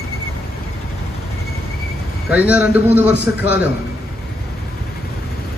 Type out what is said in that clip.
കഴിഞ്ഞ 2-3 വർഷക്കാലം.